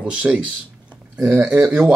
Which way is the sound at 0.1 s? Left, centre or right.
Centre.